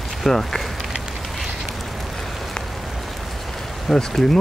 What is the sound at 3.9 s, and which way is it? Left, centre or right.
Speech, centre.